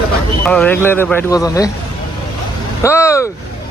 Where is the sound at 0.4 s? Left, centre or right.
Centre.